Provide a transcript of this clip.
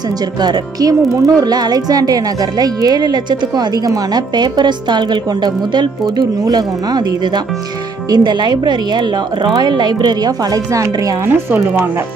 செஞ்சிருக்காரு. கிமு 300ல அலெக்சாண்ட்ரியா நகர்ல 7 லட்சத்துக்கும் அதிகமான பேப்பரஸ் தாள்கள் கொண்ட முதல் பொது நூலகம்னா அது இதுதான். இந்த லைப்ரரியை Royal library of அலெக்சாண்ட்ரியான்னு சொல்லுவாங்க.